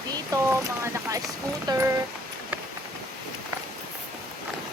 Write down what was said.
Dito, mga naka-scooter.